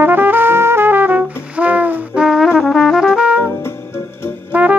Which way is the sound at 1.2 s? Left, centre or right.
Right.